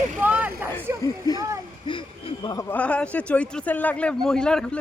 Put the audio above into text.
বাবা, সে চৈত্র সেল লাগলে মহিলারগুলো।